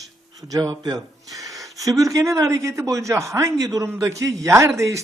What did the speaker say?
Cevaplayalım. Süpürgenin hareketi boyunca hangi durumdaki yer değiştirme